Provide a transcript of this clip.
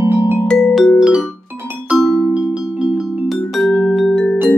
(no speech)